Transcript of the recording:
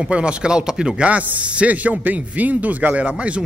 Acompanha o nosso canal Top no Gás. Sejam bem-vindos, galera, a mais um